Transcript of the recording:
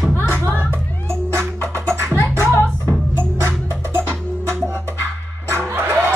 Aha. Réponse.